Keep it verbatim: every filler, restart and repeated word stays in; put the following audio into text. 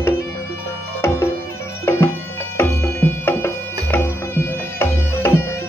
(no speech)